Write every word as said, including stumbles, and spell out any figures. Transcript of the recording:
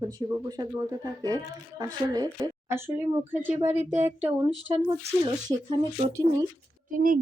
শিবপ্রসাদ বলতে থাকে, আসলে আসলে মুখার্জি বাড়িতে একটা অনুষ্ঠান হচ্ছিল, সেখানে তটিনী তটিনী।